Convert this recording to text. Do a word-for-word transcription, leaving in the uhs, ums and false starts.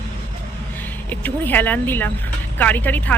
একটুখানি হেলান দিলাম, গাড়ি টাড়ি।